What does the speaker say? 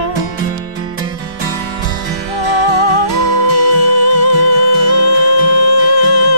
(no speech)